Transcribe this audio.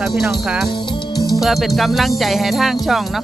ค่ะพี่น้องคะ เพื่อเป็นกำลังใจให้ทางช่องเนาะ